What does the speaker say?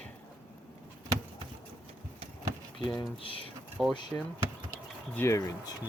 5, 8, 9.